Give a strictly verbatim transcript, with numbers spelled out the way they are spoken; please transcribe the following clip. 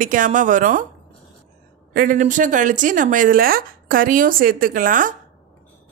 பிடிக்காமல் வரும். ரெண்டு நிமிஷம் கழித்து நம்ம இதில் கறியும் சேர்த்துக்கலாம்.